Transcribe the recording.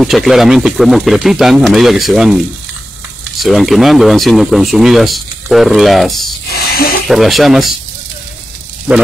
Escucha claramente cómo crepitan a medida que se van quemando, van siendo consumidas por las llamas. Bueno,